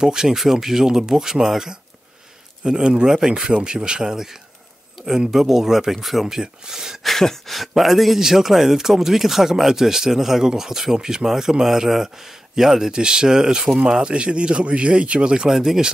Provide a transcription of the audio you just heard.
Unboxing filmpje zonder box maken. Een unwrapping filmpje waarschijnlijk. Een bubble wrapping filmpje. Maar het dingetje is heel klein. Het komend weekend ga ik hem uittesten. En dan ga ik ook nog wat filmpjes maken. Maar ja, het formaat is in ieder geval... Jeetje, wat een klein ding is.